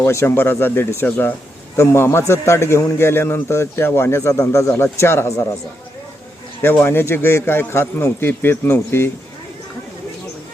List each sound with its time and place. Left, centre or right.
0.0 s a man's voice: left
6.6 s a man's voice: left